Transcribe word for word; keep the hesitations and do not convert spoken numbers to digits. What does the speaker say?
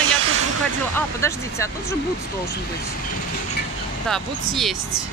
Я тут выходила. А, подождите, а тут же Boots должен быть. Да, Boots есть.